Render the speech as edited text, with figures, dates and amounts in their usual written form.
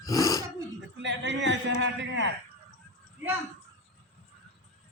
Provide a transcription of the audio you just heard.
Leh ding ai sa ha ding ai.